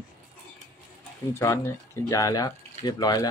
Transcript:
ครึ่งช้อนเนี่ยกินยาแล้วเรียบร้อยแล้ว